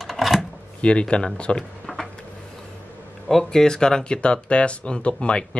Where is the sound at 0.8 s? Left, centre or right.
Left.